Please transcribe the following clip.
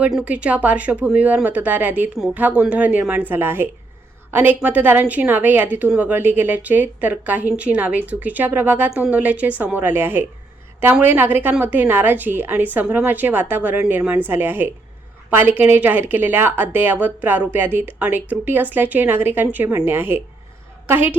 निवडणुकीच्या पार्श्वभूमीवर मतदार यादीत मोठा गोंधळ निर्माण झाला आहे. अनेक मतदारांची नावे यादीतून वगळली गेल्याचे तर काहींची नावे चुकीच्या प्रभागात नोंदवल्याचे समोर आले आहे. त्यामुळे नागरिकांमध्ये नाराजी आणि संभ्रमाचे वातावरण निर्माण झाले आहे. पालिकेने जाहीर केलेल्या अद्ययावत प्रारूप यादीत अनेक त्रुटी असल्याचे नागरिकांचे म्हणणे आहे. काही.